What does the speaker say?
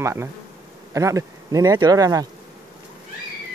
Mạnh á. Anh Hoàng, né né chỗ đó ra nào.